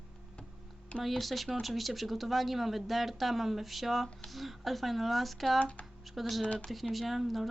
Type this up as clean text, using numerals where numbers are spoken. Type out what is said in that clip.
No i jesteśmy oczywiście przygotowani, mamy derta, mamy wsio, ale fajna laska. Szkoda, że tych nie wziąłem. Dobra.